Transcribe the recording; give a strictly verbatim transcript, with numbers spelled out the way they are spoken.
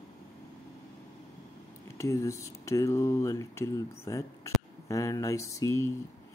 It is still a little wet and I see.